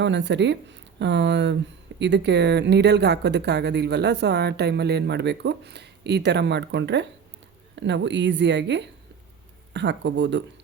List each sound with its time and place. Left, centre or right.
0.0 s speech: right